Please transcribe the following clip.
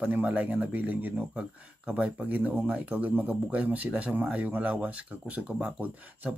panimalay nga nabilin, Ginoo, kag kabay pa, Ginoo, nga ikaw gid magabugay man sila sang maayo nga lawas kag kusog kabakod sa.